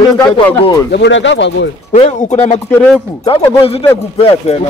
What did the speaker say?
Kaa kwa goal. Jaboda kaa kwa goal. Wewe uko na makucha refu. Kaa kwa goal sitakupea tena.